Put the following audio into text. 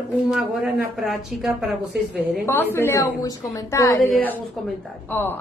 Uma agora na prática para vocês verem. Posso ler alguns comentários? Pode ler alguns comentários. Ó,